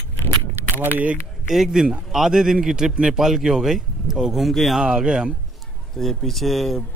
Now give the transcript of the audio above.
हमारी एक दिन आधे दिन की ट्रिप नेपाल की हो गई और घूम के यहाँ आ गए हम। तो ये पीछे।